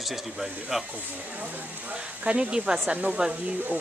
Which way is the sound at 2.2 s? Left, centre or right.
Right.